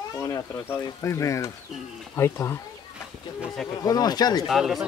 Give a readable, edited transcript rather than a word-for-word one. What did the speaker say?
Ahí mero. Ahí está. Bueno, Charlie.